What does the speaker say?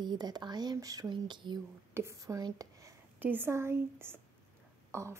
That I am showing you different designs of.